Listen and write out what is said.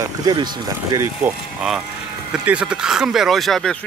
그대로 있습니다. 그대로 있고, 그때 있었던 큰 배, 러시아 배.